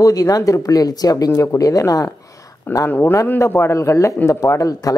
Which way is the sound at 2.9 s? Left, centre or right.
Left.